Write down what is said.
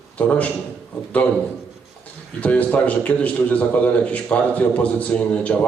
To rośnie oddolnie. I to jest tak, że kiedyś ludzie zakładali jakieś partie opozycyjne, działali.